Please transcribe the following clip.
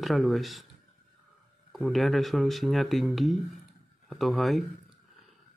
Terlalu guys. Kemudian resolusinya tinggi atau high.